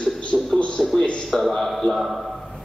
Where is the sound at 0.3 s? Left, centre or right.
Centre.